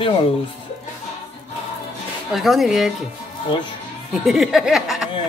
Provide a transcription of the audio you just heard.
Ima usta. Hoš ga oni rijeki? Hoću.